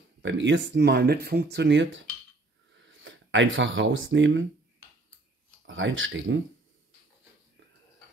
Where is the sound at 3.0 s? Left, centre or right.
Right.